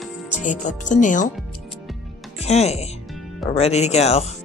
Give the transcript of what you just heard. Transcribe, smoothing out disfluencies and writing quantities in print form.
Tape up the nail. Okay, we're ready to go.